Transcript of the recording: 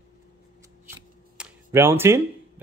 Valentine.